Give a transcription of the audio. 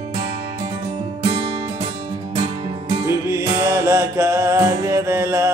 Vivía en la calle de la